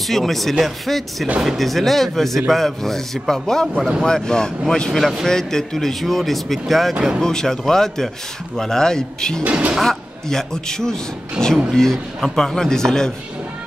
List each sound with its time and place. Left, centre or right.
0.0 s a man's voice: centre
3.6 s a man's voice: centre
4.0 s a man's voice: centre
9.4 s speech: right
9.8 s a man's voice: centre